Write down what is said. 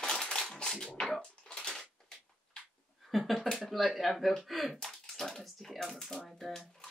Let's see what we got. Like the anvil. Just like let's stick it on the side there.